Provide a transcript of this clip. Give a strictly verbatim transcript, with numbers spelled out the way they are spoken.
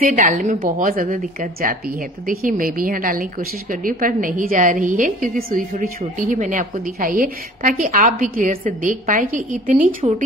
डालने में बहुत ज्यादा दिक्कत जाती है। तो देखिए मैं भी यहाँ डालने की कोशिश कर रही हूँ पर नहीं जा रही है, क्योंकि सुई थोड़ी छोटी ही मैंने आपको दिखाई है ताकि आप भी क्लियर से देख पाए कि इतनी छोटी।